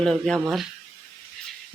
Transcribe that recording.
লগে আমার।